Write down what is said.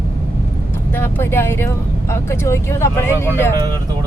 40,000 ഒക്കെ ചോദിക്കുമ്പോൾ നമ്മളെ നമ്മളെ കൊണ്ട് ഇവിടെ എടുത്ത്.